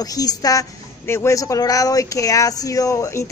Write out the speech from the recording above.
De Hueso Colorado y que ha sido